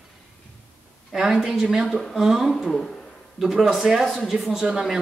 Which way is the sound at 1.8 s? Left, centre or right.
Centre.